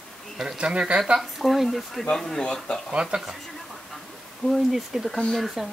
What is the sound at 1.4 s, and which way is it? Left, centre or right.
Speech, centre.